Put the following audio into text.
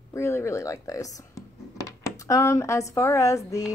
Really, really like those. As far as the